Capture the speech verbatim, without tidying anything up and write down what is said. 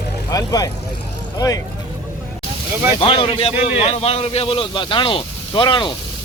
હાલભાઈ. બાણું રૂપિયા બોલો, બાણું બાણું રૂપિયા બોલો, ત્રાણું, ચોરાણું.